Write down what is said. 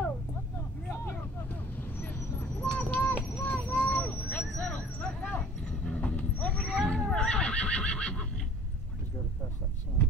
Just got to pass that sign.